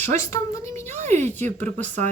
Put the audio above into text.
Щось там вони міняють при посадці.